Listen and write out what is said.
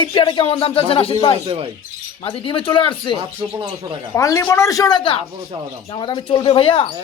এই পেয়ারটা কেমন দাম চাচ্ছেন রাশিদ ভাই? আছে ভাই। মাদি ডিমে চলে আসছে। মাত্র 1500 টাকা। অনলি 1500 টাকা। তারপরও চাওয়া দাম। দামাদামি চলবে ভাইয়া?